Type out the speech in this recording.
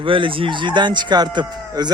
Böyle civcivden çıkartıp özel